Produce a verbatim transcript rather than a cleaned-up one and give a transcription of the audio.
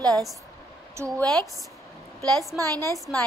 Plus two x plus minus.